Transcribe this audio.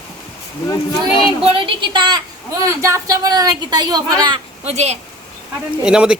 তুই বড় কিতা, ওই জাপসা বড় না কিতা, ইয়ো করা, ওই যে। এর মধ্যে।